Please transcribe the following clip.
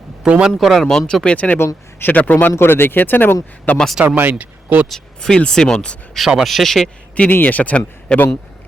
প্রমাণ করার মঞ্চ পেয়েছেন এবং সেটা প্রমাণ করে দেখিয়েছেন। এবং the mastermind coach Phil Simmons সবার শেষে তিনিই এসেছেন এবং